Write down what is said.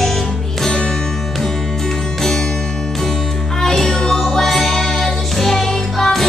Are you aware the shape I'm